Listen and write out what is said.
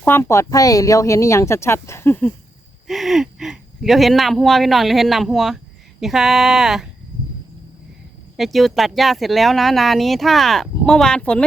ความปลอดภัยเลียวเห็นอหย่างชัดๆ เลียวเห็นน้ำหัวพี่น้องเลียวเห็นน้ำหัว นี่ค่ะ ยายจิวตัดหญ้าเสร็จแล้วนะนานี้ถ้าเมื่อวานฝนไม่